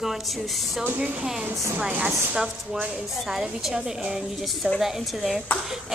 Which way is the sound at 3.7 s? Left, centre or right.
Centre.